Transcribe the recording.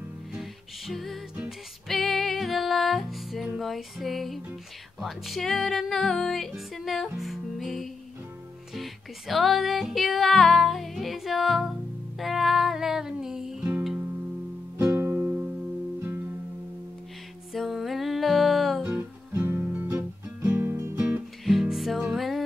Should this be the last thing I see? Want you to know it's enough for me. 'Cause all that you are is all that I'll ever need. So in love, so in